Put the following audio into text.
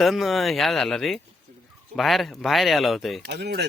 Ton ह्या झाला रे, बाहेर बाहेर यायला होतंय. अजून कुठे?